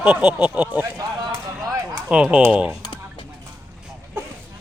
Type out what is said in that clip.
โอ้โห